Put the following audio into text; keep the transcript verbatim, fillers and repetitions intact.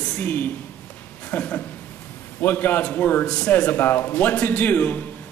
See what God's Word says about what to do.